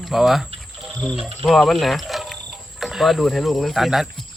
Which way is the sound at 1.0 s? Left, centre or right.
Centre.